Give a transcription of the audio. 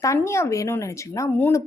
தண்ணியாக வேணும்னு நினச்சிங்கன்னா 3.